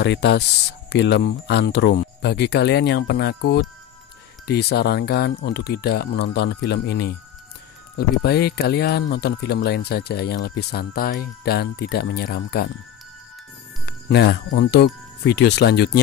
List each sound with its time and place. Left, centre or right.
0.0 s speech: left
8.2 s speech: left
13.8 s speech: left